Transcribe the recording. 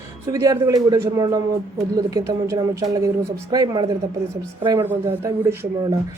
So ವಿದ್ಯಾರ್ಥಿಗಳಿಗೆ, video ಶುರು ಮಾಡೋಣ. ಮೊದಲದಕ್ಕಿಂತ ಮುಂಚೆ ನಮ್ಮ ಚಾನಲ್ಗೆ ಇದ್ರು ಸಬ್ಸ್ಕ್ರೈಬ್ ಮಾಡಿದ್ರೆ ತಪ್ಪದೆ ಸಬ್ಸ್ಕ್ರೈಬ್ ಮಾಡ್ಕೊಂತ ಹೇಳ್ತಾ ವಿಡಿಯೋ ಶುರು ಮಾಡೋಣ.